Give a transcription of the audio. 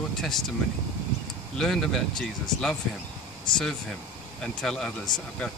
Testimony. Learn about Jesus, love him, serve him, and tell others about